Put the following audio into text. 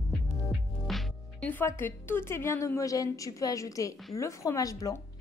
Une fois que tout est bien homogène, tu peux ajouter le fromage blanc.